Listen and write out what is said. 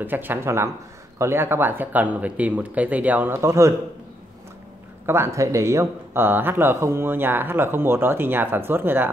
Được chắc chắn cho lắm. Có lẽ các bạn sẽ cần phải tìm một cái dây đeo nó tốt hơn. Các bạn thấy để ý không? Ở HL0 nhà HL01 đó thì nhà sản xuất người ta.